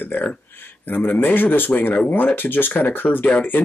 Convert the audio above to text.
There. And I'm going to measure this wing, and I want it to just kind of curve down.